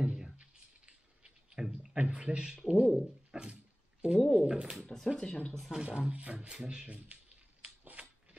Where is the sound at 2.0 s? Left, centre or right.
Right.